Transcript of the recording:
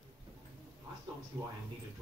I just don't see why I need a.